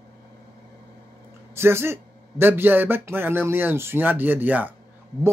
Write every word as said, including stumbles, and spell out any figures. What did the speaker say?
Sɛ yɛse da biara yɛbɛtena yɛnam ne yɛnsua adeɛ deɛ a.